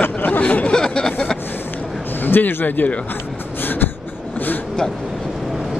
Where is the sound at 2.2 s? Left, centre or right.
Left.